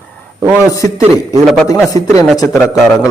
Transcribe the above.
சித்திரை, இதுல பாத்தீங்கன்னா சித்திரை நட்சத்திரக்காரங்கள்.